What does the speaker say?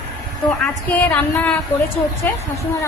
তো আজকে রান্না করেছে হচ্ছে শাশুড়ি।